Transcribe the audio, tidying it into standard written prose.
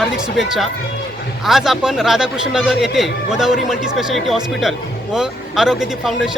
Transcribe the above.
हार्दिक शुभेच्छा. आज आपण राधाकृष्ण नगर येथे गोदावरी मल्टीस्पेशालिटी हॉस्पिटल व आरोग्यदीप फाउंडेशन.